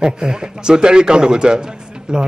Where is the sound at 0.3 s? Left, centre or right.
Right.